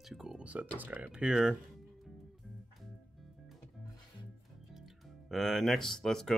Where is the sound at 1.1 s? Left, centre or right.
Right.